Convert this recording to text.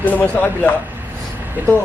Ito naman sa kabila, ito.